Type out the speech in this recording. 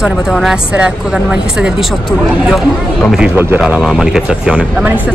Potevano essere, ecco, che hanno manifestato il 18 luglio. Come si svolgerà la manifestazione? La manifestazione.